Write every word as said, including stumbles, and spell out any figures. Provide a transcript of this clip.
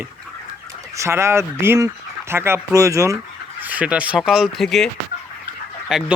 সারা দিন থাকা প্রয়োজন, সেটা সকাল থেকে একদম।